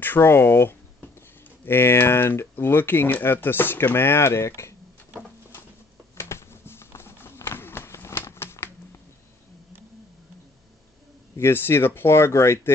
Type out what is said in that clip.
Control and looking at the schematic, you can see the plug right